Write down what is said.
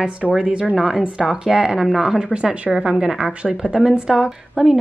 My store, these are not in stock yet, and I'm not 100% sure if I'm gonna actually put them in stock. Let me know.